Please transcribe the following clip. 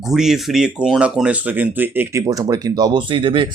ঘুরিয়ে ফিরিয়ে কোনো না কোনো স্কুলে কিন্তু একটি প্রশ্ন করে কিন্তু অবশ্যই দেবে।